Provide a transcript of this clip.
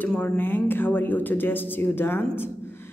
Good morning. How are you today, student?